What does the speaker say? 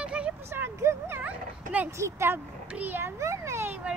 Kanske på samma gunga. Men titta bredvid mig vad